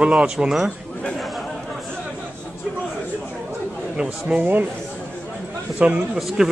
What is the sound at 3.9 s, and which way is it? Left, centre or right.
Speech, centre.